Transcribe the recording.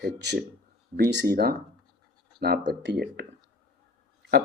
PC தான் 48.